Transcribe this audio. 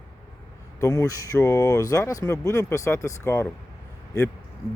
Тому що зараз ми будемо писати скаргу. І